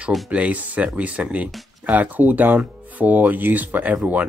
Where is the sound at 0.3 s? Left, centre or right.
Right.